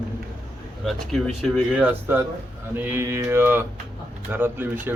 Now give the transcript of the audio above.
राजकीय विषय वेगळे असतात आणि घरातले विषय.